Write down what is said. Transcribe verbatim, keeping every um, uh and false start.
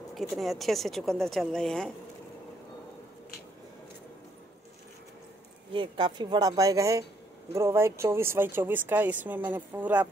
कितने अच्छे से चुकंदर चल रहे हैं। ये काफ़ी बड़ा बैग है, ग्रो बैग चौबीस बाई चौबीस का। इसमें मैंने पूरा।